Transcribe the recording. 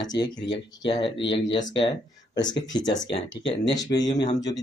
चाहिए कि रिएक्ट क्या है, रिएक्ट जेएस क्या है और इसके फीचर्स क्या हैं, ठीक है। नेक्स्ट वीडियो में हम जो भी।